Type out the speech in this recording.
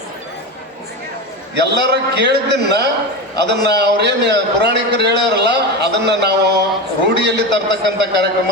ಎಲ್ಲರೂ ಕೇಳಿದ್ದನ್ನ ಅದನ್ನ ಅವ್ರೇನು ಪುರಾಣಿಕರು ಹೇಳ್ಯಾರಲ್ಲ, ಅದನ್ನ ನಾವು ರೂಢಿಯಲ್ಲಿ ತರ್ತಕ್ಕಂಥ ಕಾರ್ಯಕ್ರಮ.